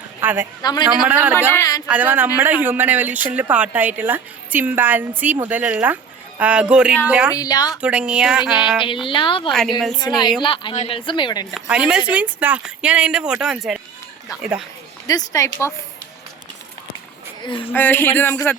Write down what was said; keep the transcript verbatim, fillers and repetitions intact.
അതെ, നമ്മുടെ വർഗം അഥവാ നമ്മുടെ ഹ്യൂമൻ എവല്യൂഷനിൽ പാർട്ടായിട്ടുള്ള ചിമ്പാൻസി മുതലുള്ള ഗൊറില്ല ഗൊറില്ല തുടങ്ങിയ തുടങ്ങിയ എല്ലാ അനിമൽസിനെയും. അനിമൽസും ഇവിടെ ഉണ്ട്. അനിമൽസ് മീൻസ് ദാ ഞാൻ അതിന്റെ ഫോട്ടോ കാണിച്ചു തരാം. ഇതാ. This type of ഏഹ് ഇത് നമുക്ക്.